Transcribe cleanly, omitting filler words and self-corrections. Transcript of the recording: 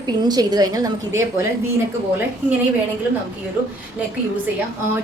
പിൻ ചെയ്ത് കഴിഞ്ഞാൽ നമുക്ക് ഇതേപോലെ വീനെക്ക് പോലെ ഇങ്ങനെ വേണമെങ്കിലും നമുക്ക് ഈ ഒരു നെക്ക് യൂസ് ചെയ്യാം.